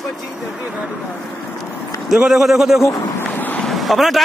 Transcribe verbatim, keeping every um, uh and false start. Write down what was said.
देखो देखो देखो देखो अपना।